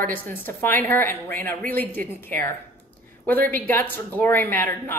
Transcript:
Distance to find her, and Rhaena really didn't care. Whether it be guts or glory mattered not.